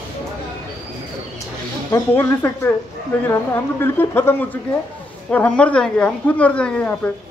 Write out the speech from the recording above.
हम बोल नहीं सकते, लेकिन हम बिल्कुल ख़त्म हो चुके हैं और हम मर जाएंगे, हम खुद मर जाएंगे यहाँ पे।